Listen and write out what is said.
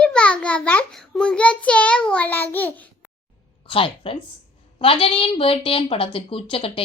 பகவன் முகச்சே உலகு. Hi friends, ரஜினியின் வேட்டையன் படத்திற்கு உச்சக்கட்ட.